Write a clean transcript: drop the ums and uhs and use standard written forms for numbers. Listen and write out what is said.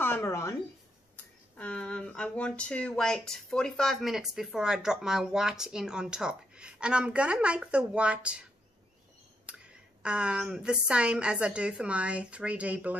Timer on. I want to wait 45 minutes before I drop my white in on top. And I'm going to make the white the same as I do for my 3D balloon.